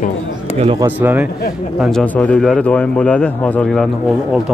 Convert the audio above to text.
Aloqasilaring Andijon soyda uylari doim bo'ladi. Bozorlarni.